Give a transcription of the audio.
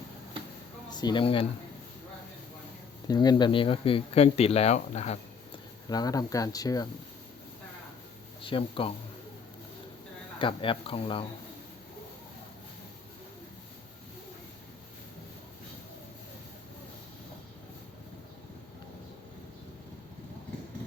สีน้ำเงิน สีน้ำเงินแบบนี้ก็คือเครื่องติดแล้วนะครับ เราก็ทำการเชื่อมกล่อง กับแอปของเรา